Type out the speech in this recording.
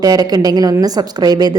കൂട്ടുകാരൊക്കെ ഉണ്ടെങ്കിൽ ഒന്ന് സബ്സ്ക്രൈബ് ചെയ്ത്.